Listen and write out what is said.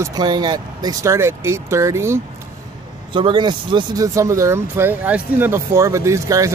Is playing at, they start at 8:30. So we're gonna listen to some of them play. I've seen them before, but these guys